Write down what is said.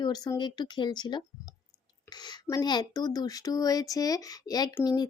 ওর সঙ্গে একটু খেলছিল। মানে এত দুষ্টু হয়েছে, এক মিনিট।